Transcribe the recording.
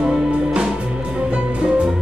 (no speech)